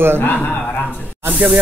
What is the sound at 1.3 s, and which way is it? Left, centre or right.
Speech, right.